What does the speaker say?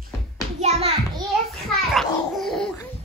Ja, maar eerst ga ik.